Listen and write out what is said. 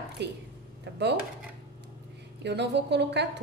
Bater, tá bom? Eu não vou colocar tudo.